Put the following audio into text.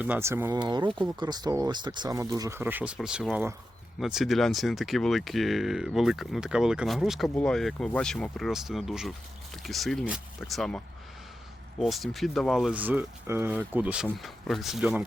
Комбінація минулого року використовувалась, так само дуже хорошо спрацювала. На цій ділянці не така велика нагрузка була, і, як ми бачимо, прирости не дуже такі сильні. Так само Волстімфіт давали з кудосом, прогексадіоном.